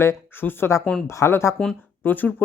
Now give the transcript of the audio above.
সুস্থ থাকুন, ভালো থাকুন, প্রচুর।